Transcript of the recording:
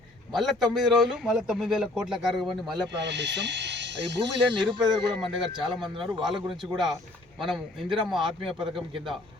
మళ్ళీ 9 రోజులు మళ్ళీ 9,000 కోట్ల కార్యక్రమాన్ని మళ్ళీ ప్రారంభిస్తాం. ఈ భూమి లేని నిరుపేదలు కూడా మన దగ్గర చాలామంది ఉన్నారు. వాళ్ళ గురించి కూడా మనం ఇందిరమ్మ ఆత్మీయ పథకం కింద.